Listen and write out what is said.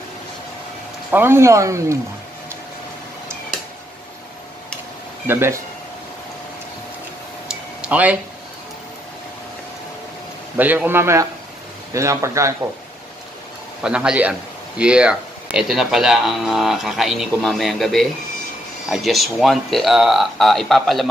Parang the best. Okay. Balik ko mamaya. Yan ang pagkain ko. Pananghalian. Yeah. Ito na pala ang kakainin ko mamayang gabi. I just want, ipapalaman.